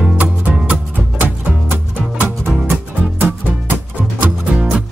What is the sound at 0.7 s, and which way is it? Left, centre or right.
Music, right.